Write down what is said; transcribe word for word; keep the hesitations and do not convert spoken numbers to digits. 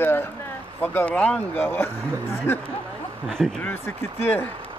Pagal rangą. Va. Ir visi kiti.